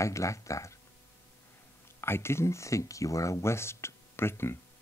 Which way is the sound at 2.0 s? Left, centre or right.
Left.